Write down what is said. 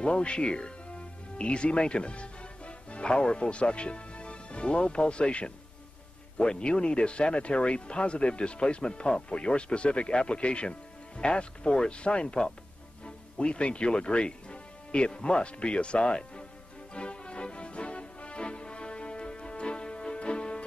Low shear, easy maintenance, powerful suction, low pulsation. When you need a sanitary positive displacement pump for your specific application, ask for Sine Pump. We think you'll agree. It must be a sign.